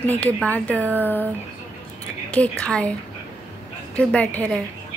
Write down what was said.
उठने के बाद केक खाए, फिर बैठे रहे।